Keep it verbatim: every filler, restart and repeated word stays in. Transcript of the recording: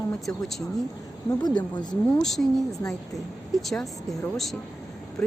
Ми цього чи ні, ми будемо змушені знайти і час, і гроші.